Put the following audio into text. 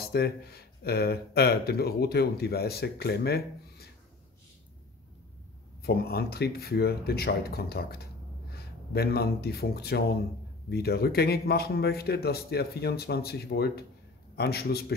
Die rote und die weiße Klemme vom Antrieb für den Schaltkontakt. Wenn man die Funktion wieder rückgängig machen möchte, dass der 24 Volt Anschluss